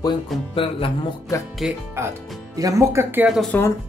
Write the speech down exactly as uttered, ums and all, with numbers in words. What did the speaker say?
Pueden comprar las moscas que ato. Y las moscas que ato son